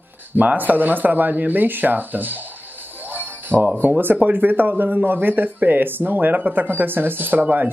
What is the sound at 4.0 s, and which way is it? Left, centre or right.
Speech, right.